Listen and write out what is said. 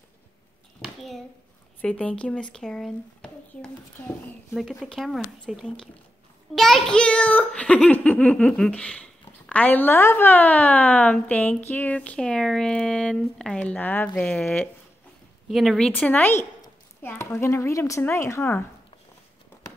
Thank you. Say thank you, Miss Karen. Thank you, Miss Karen. Look at the camera. Say thank you. Thank you. I love them. Thank you, Karen. I love it. You going to read tonight? Yeah. We're going to read them tonight, huh?